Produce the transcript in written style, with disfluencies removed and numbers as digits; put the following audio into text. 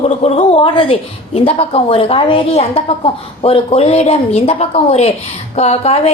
குடு குடு ஓடுறது. இந்த பக்கம் ஒரு காவேரி, அந்த பக்கம் ஒரு கொள்ளிடம், இந்த பக்கம் ஒரு காவேரி.